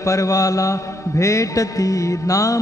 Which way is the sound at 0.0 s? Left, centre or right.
Left.